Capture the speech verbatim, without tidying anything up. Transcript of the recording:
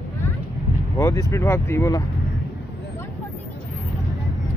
बहुत स्पीड भागती है बोला।